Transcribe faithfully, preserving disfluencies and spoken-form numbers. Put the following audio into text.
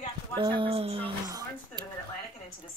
Uh. Storms through the mid-Atlantic and into the